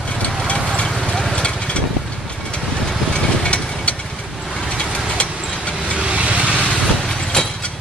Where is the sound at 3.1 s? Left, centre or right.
Left.